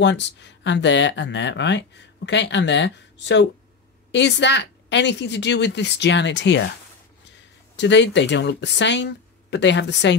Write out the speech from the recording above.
Once, and there, and there, right? Okay, and there. So, is that anything to do with this Janet here? Do they don't look the same, but they have the same